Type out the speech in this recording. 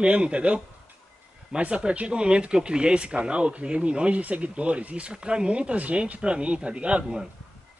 Mesmo, entendeu? Mas a partir do momento que eu criei esse canal, eu criei milhões de seguidores. E isso atrai muita gente pra mim, tá ligado, mano?